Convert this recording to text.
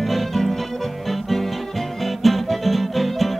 (no speech)